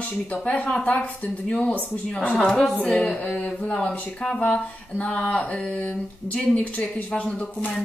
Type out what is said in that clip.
Mi to pecha, tak, w tym dniu spóźniłam się do pracy, wylała mi się kawa na dziennik czy jakieś ważne dokumenty.